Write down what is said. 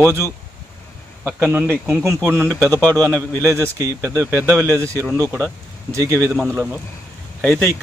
రోజు అక్కడ నుండి కుంకుమపూడి నుండి పెదపాడు అనే విలేజెస్కి పెద్ద పెద్ద విలేజెస్ ఈ రెండు కూడా జీకే వీధి మండలంలో. అయితే.